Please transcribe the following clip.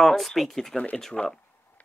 Can't speak if you're going to interrupt.